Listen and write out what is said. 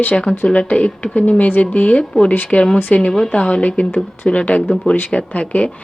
এখন চুলাটা একটুখানি মেজে দিয়ে পরিষ্কার মুছে নিব, তাহলে কিন্তু চুলাটা একদম পরিষ্কার থাকে।